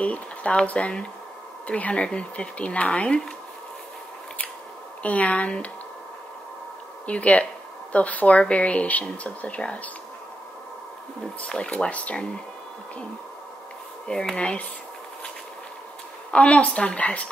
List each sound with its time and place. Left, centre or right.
0.0 s speech: left
5.0 s speech: left
7.1 s speech: left
11.4 s speech: centre
14.0 s speech: centre
16.3 s speech: left